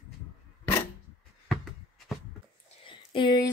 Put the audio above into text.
Et